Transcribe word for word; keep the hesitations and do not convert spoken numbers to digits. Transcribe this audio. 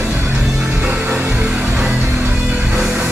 (no speech)